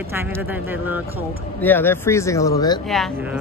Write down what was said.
Time, even though they're a little cold. Yeah, they're freezing a little bit. Yeah.